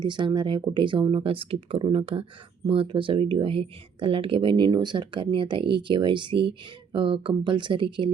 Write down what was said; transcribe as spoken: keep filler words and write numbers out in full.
सांगणार आहे. कुठे जाऊ नका, स्किप करू नका, महत्त्वाचा व्हिडिओ आहे. तर लाडक्या बहिणींनो, सरकारने आता ई के Y C compulsory केली.